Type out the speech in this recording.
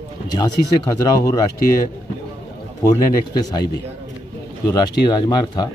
झांसी से खजुराहो राष्ट्रीय 4 lane express highway जो राष्ट्रीय राजमार्ग था,